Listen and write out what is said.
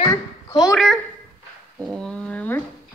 Colder, warmer.